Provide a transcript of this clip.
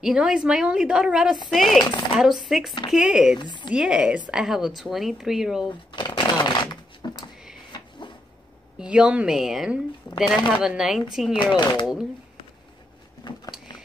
You know, it's my only daughter out of six kids. Yes, I have a 23-year-old young man. Then I have a 19-year-old.